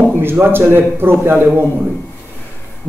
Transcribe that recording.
Cu mijloacele proprii ale omului.